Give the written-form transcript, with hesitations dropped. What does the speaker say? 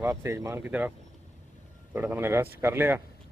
वापसी अजमान की तरफ। थोड़ा सा हमने रेस्ट कर लिया।